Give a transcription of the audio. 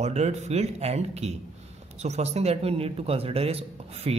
Ordered field and key. So first thing that we need to consider is field.